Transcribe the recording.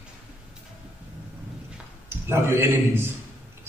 Love your enemies.